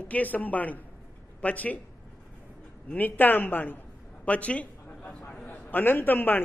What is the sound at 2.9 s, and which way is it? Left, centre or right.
Speech, left.